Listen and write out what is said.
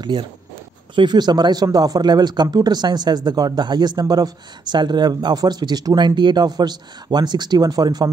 Earlier. So if you summarize from the offer levels, computer science has got the highest number of salary offers, which is 298 offers, 161 for